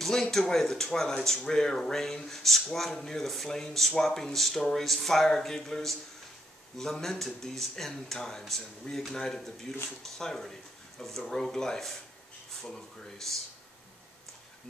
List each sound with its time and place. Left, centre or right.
0.0 s speech: centre